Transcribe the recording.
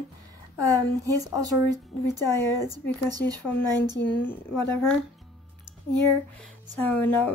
He's also retired because he's from 19 whatever year. So now.